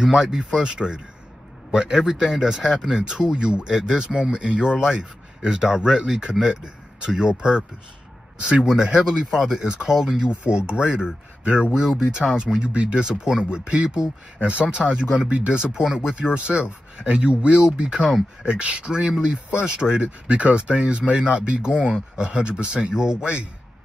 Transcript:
You might be frustrated, but everything that's happening to you at this moment in your life is directly connected to your purpose. See, when the Heavenly Father is calling you for greater, there will be times when you be disappointed with people, and sometimes you're going to be disappointed with yourself, and you will become extremely frustrated because things may not be going 100% your way.